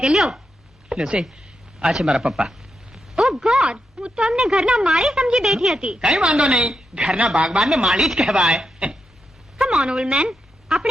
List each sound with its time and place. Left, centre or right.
0.0 s a woman's voice: centre
0.9 s a woman's voice: centre
2.5 s a sound: centre
3.4 s a woman's voice: centre
3.7 s speech: right
4.2 s a woman's voice: centre
4.6 s speech: right
4.9 s a woman's voice: centre
6.1 s a woman's voice: centre
7.4 s speech: centre
9.6 s a sound: centre
9.8 s a woman's voice: centre